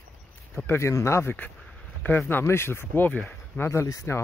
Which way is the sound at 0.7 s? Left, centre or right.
Left.